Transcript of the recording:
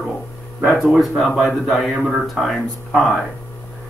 That's always found by the diameter times pi.